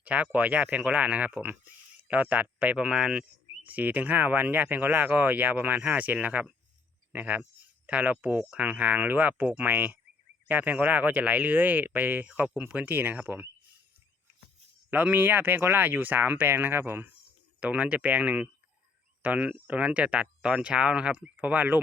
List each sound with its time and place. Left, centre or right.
0.0 s speech: right
3.7 s speech: right
14.8 s speech: right
17.6 s speech: right